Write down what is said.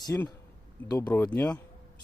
Всім доброго дня.